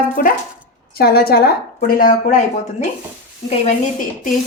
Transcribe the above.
కూడా చాలా చాలా పొడిలాగా కూడా అయిపోతుంది. ఇంకా ఇవన్నీ తీసి.